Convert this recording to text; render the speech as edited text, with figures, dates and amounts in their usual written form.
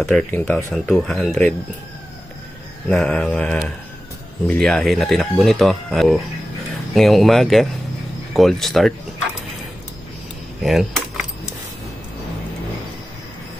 13,200 na ang milyahe na tinakbo nito. So, ngayong umaga, cold start. Yan.